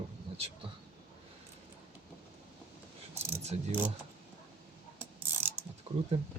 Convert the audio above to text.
Начебто. Щас ми це діло відкрутимо.